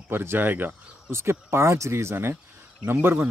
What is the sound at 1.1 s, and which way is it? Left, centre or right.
Speech, right.